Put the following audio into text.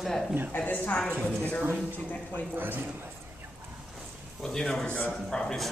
But at this time, it's looking at early 2014. Well, you know, we've got the property.